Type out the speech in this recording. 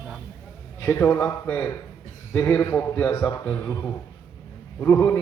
সেটা হলো আপনার দেহের মধ্যে আছে আপনার রুহু। রুহু।